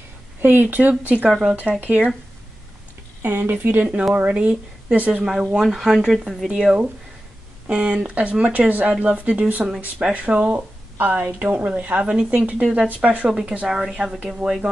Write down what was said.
Hey YouTube, T-Gargoyle Tech here, and if you didn't know already, this is my 100th video, and as much as I'd love to do something special, I don't really have anything to do that's special because I already have a giveaway going.